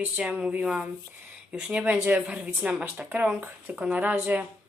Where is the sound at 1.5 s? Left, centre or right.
Right.